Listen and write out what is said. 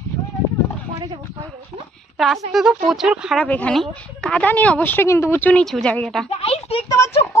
রাস্তা তো প্রচুর খারাপ এখানে, কাদা নেই অবশ্য, কিন্তু উঁচু নিচু জায়গাটা। দেখতে পাচ্ছ।